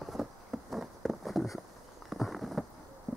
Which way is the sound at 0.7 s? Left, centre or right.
Centre.